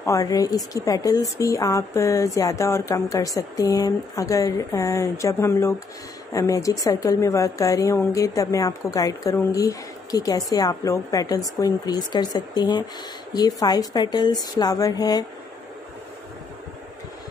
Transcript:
और इसकी पेटल्स भी आप ज़्यादा और कम कर सकते हैं। अगर जब हम लोग मैजिक सर्कल में वर्क कर रहे होंगे तब मैं आपको गाइड करूँगी कि कैसे आप लोग पेटल्स को इंक्रीज़ कर सकते हैं। ये 5 पेटल्स फ्लावर है।